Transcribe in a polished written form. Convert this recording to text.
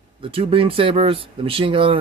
The two beam sabers, the machine gun,